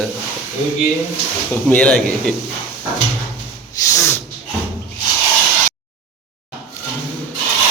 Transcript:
మీరాకి.